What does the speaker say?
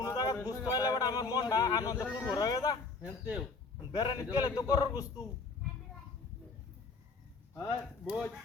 কোনো জায়গায় গুস্ত হইলে বেটা আমার মনটা আনন্দ খুব ভরা হয়ে যা। বেড়ানি গেলে তো গরুর গুস্তু। হ্যাঁ বই।